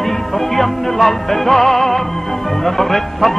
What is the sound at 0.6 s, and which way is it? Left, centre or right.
Music, centre.